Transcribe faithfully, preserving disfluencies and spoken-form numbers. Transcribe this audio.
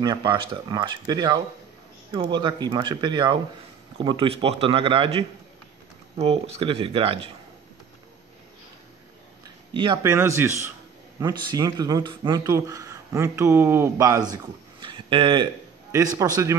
Minha pasta Marcha Imperial. Eu vou botar aqui Marcha Imperial. Como eu estou exportando a grade, vou escrever grade. E apenas isso. Muito simples, muito, muito, muito básico. É, esse procedimento.